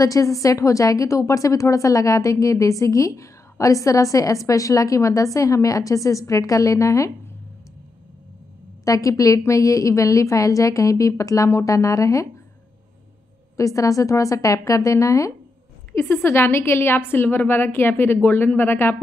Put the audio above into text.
अच्छे से सेट हो जाएगी तो ऊपर से भी थोड़ा सा लगा देंगे देसी घी और इस तरह से स्पैचुला की मदद से हमें अच्छे से स्प्रेड कर लेना है ताकि प्लेट में ये इवनली फैल जाए, कहीं भी पतला मोटा ना रहे। तो इस तरह से थोड़ा सा टैप कर देना है। इसे सजाने के लिए आप सिल्वर वरक या फिर गोल्डन वरक आप